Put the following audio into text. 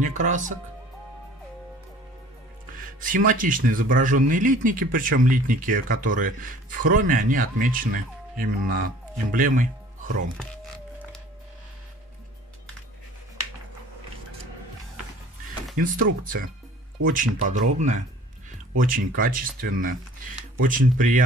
Красок. Схематично изображенные литники, причем литники, которые в хроме, они отмечены именно эмблемой хром. Инструкция очень подробная, очень качественная, очень приятная.